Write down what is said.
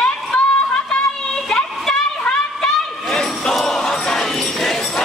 邦破壊絶対反対。